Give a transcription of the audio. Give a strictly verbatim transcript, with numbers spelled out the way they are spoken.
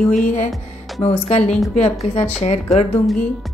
हुई है, मैं उसका लिंक भी आपके साथ शेयर कर दूंगी।